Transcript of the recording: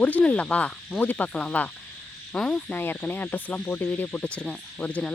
ஒரிஜினலில் வா, மோதி பார்க்கலாம் வா. நான் ஏற்கனவே அட்ரஸ்லாம் போட்டு வீடியோ போட்டு வச்சுருக்கேன். ஒரிஜினல்.